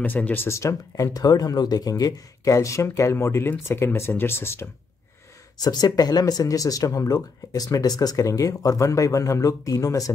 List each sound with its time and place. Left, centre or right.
0.0 s speech: left
0.5 s speech: left
5.6 s speech: left